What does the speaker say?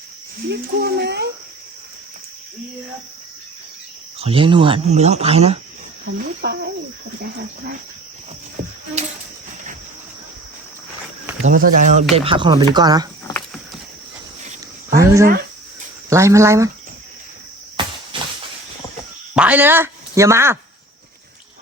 เจี๊ยบกลัวไหม เขาเรียกหนูอ่ะหนูไม่ต้องไปนะ ผมไม่ไปผมจะหาผัก ไม่ต้องไปสนใจเราเด็ดผักของเราไปดีกว่านะ ไปเลยไล่มันไล่มัน ไปเลยนะ อย่ามา